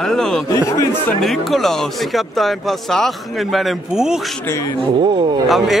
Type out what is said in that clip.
Hallo, ich bin's, der Nikolaus. Ich habe da ein paar Sachen in meinem Buch stehen. Oh. Am